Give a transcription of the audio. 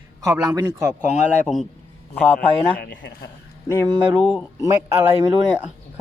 ขอบหลังเป็นขอบของอะไรผมขออภัยนะ นี่ไม่รู้แม็กอะไรไม่รู้เนี่ย